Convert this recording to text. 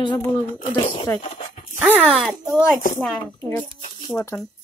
Забыла достать. А, точно. Вот он.